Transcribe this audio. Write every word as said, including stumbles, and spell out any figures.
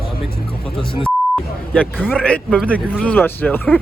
Ahmet'in kafatasını Ya küfür etme, bir de küfürsüz başlayalım.